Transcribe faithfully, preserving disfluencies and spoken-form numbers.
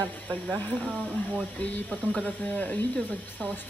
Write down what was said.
Тогда. А, вот, и потом, когда ты видео записала, что